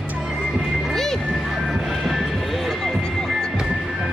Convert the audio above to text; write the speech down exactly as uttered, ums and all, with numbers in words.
Oui.